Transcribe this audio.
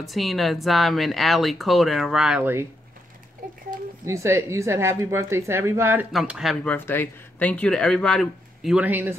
Tina, Diamond, Allie, Coda, and Riley. You said happy birthday to everybody. No, happy birthday. Thank you to everybody. You want to hang this